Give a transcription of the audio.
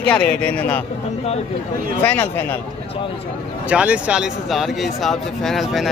क्या रेट है इन्होंने? फाइनल फाइनल 40-40 हज़ार के हिसाब से फाइनल फाइनल।